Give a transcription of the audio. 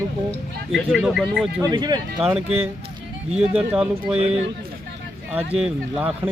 તાલુકો એ જિલ્લો બનવો જ જોઈએ, કારણ કે દિયોદર તાલુકો એ આજે લાખણી.